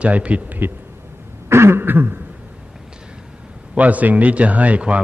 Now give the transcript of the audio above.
ใจผิดๆ ว่าสิ่งนี้จะให้ความ